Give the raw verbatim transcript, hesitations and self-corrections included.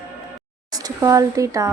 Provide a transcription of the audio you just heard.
First quality top.